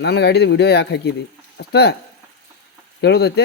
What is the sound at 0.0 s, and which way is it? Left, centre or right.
Speech, left.